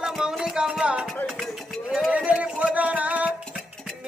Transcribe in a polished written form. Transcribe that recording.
మౌనికవ్వ, నేను వెళ్ళిపోతానా?